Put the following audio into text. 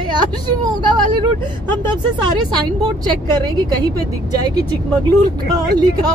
यार शिवमोगा वाले रूट। हम तब से सारे sign board check कर रहे हैं कि कहीं पे दिख जाए कि चिकमगलूर का लिखा।